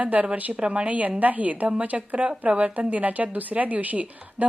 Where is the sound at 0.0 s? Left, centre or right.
Right.